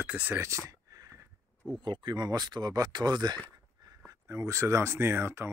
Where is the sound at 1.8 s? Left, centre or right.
Right.